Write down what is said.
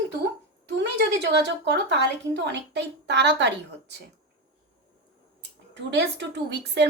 কিন্তু তুমি যদি যোগাযোগ করো তাহলে কিন্তু অনেকটাই তাড়াতাড়ি হচ্ছে, 2 ডেজ টু 2 উইক্সের।